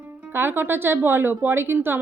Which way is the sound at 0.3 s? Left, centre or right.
Right.